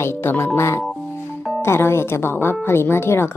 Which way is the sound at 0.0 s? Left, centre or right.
Left.